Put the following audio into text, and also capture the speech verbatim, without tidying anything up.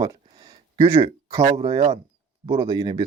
Var. Gücü kavrayan, burada yine bir